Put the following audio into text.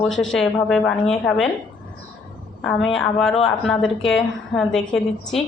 অবশেষে এভাবে বানিয়ে খাবেন। আমি আবারও আপনাদেরকে দেখিয়ে দিচ্ছি।